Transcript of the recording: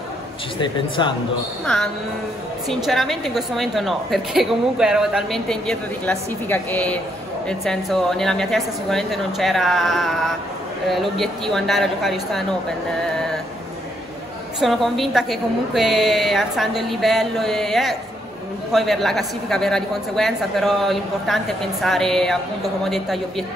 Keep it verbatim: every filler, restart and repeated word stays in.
Ci stai pensando? Ma sinceramente in questo momento no, perché comunque ero talmente indietro di classifica che nel senso nella mia testa sicuramente non c'era eh, l'obiettivo andare a giocare Australian Open. Eh, sono convinta che comunque alzando il livello e, eh, poi per la classifica verrà di conseguenza, però l'importante è pensare appunto, come ho detto, agli obiettivi.